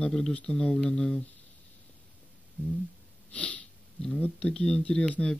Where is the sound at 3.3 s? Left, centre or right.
Left.